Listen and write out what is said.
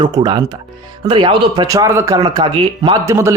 ಕೂಡ ಅಂತ. ಅಂದ್ರೆ ಯಾವುದೋ ಪ್ರಚಾರದ ಕಾರಣಕ್ಕಾಗಿ ಮಾಧ್ಯಮದಲ್ಲಿ.